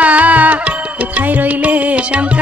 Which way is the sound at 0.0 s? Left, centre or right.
Right.